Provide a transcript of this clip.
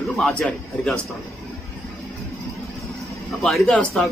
ஆச்சாரி ஹரிதாஸ் தாக்கூர். அப்ப ஹரிதாஸ்.